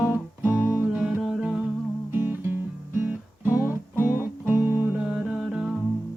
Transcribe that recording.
Oh, da da da. Oh, oh, oh, da da da.